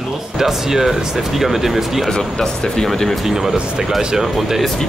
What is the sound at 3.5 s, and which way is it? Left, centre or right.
Speech, right.